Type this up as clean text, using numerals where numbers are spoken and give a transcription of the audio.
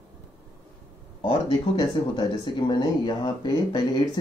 और देखो कैसे होता है, जैसे कि मैंने यहाँ पे पहले 8 से।